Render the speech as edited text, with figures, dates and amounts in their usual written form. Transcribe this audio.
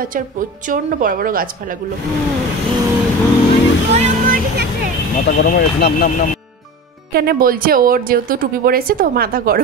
আর প্রচন্ড বড় বড় গাছপালাগুলো। মাথা গরম হয়ে গেছে, নাম নাম নাম। এখানে বলছে ওর যেহেতু টুপি পরে এসেছে তো মাথা গরম।